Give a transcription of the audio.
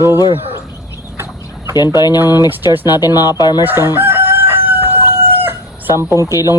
Grower. Yan pa rin yung mixtures natin mga farmers, yung 10 kilong.